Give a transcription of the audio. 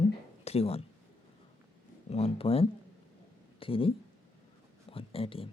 31, 1.31 ATM।